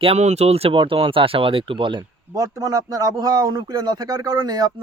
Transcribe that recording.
কেমন চলছে বর্তমান চাষাবাদ একটু বলেন। বর্তমান আপনার আবহাওয়া অনুকূলে না থাকার কারণে।